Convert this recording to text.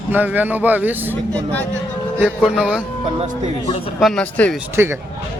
9922 89 5023. 5023. ठीक आहे.